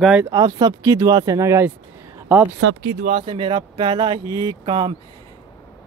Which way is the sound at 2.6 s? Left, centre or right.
Right.